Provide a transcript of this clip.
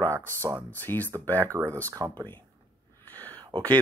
Sons. He's the backer of this company. Okay,